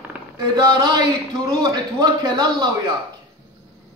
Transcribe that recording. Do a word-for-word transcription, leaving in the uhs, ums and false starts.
إذا رايد تروح توكل الله وياك.